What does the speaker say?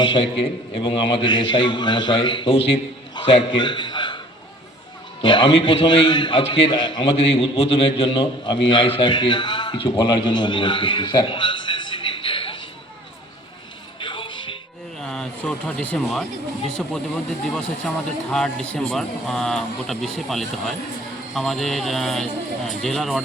মহাশয়কে এবং আমাদের এসআই মহাশয় তৌসিফ স্যারকে। তো আমি প্রথমেই আজকের আমাদের এই উদ্বোধনের জন্য আমি আই সাহেবকে কিছু বলার জন্য অনুরোধ করছি। স্যার। 4ঠা ডিসেম্বর বিশ্ব প্রতিবন্ধী দিবস হচ্ছে আমাদের 3 ডিসেম্বর গোটা বিশ্বে পালিত হয়। আমাদের জেলার।